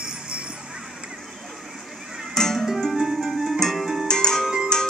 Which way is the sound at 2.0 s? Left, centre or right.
Centre.